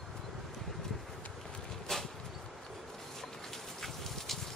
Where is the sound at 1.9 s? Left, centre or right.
Centre.